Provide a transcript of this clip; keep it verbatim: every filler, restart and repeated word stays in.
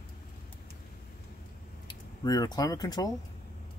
Rear climate control.